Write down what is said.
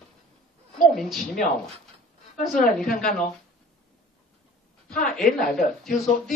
莫名其妙嘛。但是呢，你看看哦，他原来的就是说。